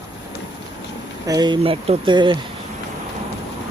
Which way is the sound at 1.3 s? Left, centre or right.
Centre.